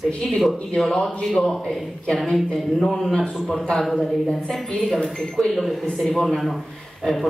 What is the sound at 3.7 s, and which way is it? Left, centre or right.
A man's voice, centre.